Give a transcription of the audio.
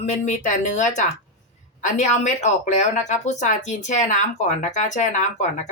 มันมีแต่เนื้อจ้ะ อันนี้เอาเม็ดออกแล้วนะคะพุทราจีนแช่น้ำก่อนนะคะ แช่น้ำก่อนนะคะ